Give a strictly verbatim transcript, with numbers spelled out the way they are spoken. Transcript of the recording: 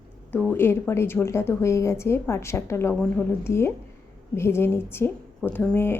তো এরপরে ঝোলটা তো হয়ে গেছে, পাট শাকটা লবণ হলুদ দিয়ে ভেজে নিচ্ছি। প্রথমে।